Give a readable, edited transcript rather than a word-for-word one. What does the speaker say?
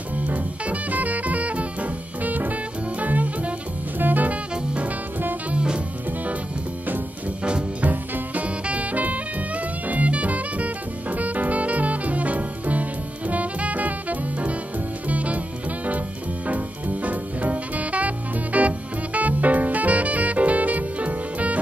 (no speech)